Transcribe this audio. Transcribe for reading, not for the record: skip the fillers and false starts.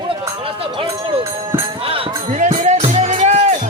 ধীরে ধীরে ধীরে ধীরে।